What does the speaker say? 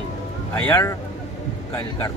Ayar,